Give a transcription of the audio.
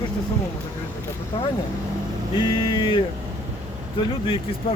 Хочеться самому закрити таке питання. І це люди, які з